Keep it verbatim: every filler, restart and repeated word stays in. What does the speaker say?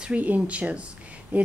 Three inches.